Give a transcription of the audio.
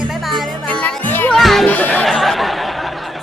บ๊ายบาย บ๊ายบาย